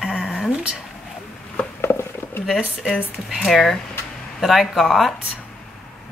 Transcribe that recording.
And this is the pair that I got.